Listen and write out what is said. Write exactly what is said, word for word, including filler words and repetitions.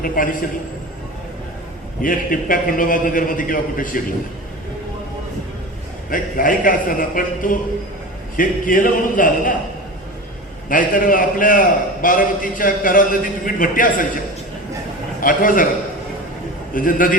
पाणी शिरलं? एक टिप्प्या खंडोबा नगरमध्ये किंवा कुठे शिरलं नाही. काही का असताना, पण तो हे केलं म्हणून झालं ना. नाहीतर आपल्या बारामतीच्या करा नदीत वीट भट्टी असायच्या, आठवा जरा, म्हणजे नदी.